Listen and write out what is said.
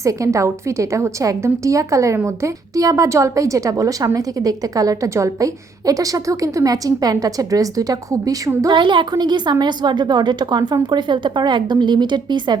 Second outfit, এটা হচ্ছে একদম টিয়া কালারের মধ্যে, টিয়া বা জলপাই যেটা বলো, সামনে থেকে দেখতে কালারটা জলপাই। এটার সাথেও কিন্তু ম্যাচিং প্যান্ট আছে। ড্রেস দুইটা খুবই সুন্দর। তাইলে এখনই গিয়ে সামাইরাস ওয়ার্ডরোবে অর্ডারটা কনফার্ম করে ফেলতে পারো, একদম লিমিটেড পিস।